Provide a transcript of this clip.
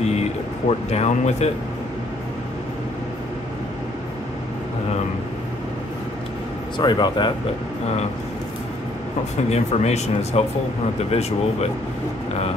The port down with it. Sorry about that, but hopefully the information is helpful. Not the visual, but.